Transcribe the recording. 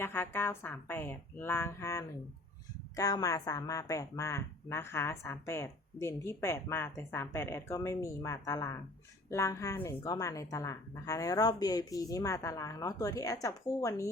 นะคะ 938 ล่าง 51 9 มา 3 มา 8 มานะคะ 38 เด่นที่ 8 มาแต่ 38 แอดก็ไม่มีมาตาราง ล่าง 51 ก็มาในตารางนะคะ ในรอบ VIP นี้มาตารางเนาะตัวที่แอดจับคู่วันนี้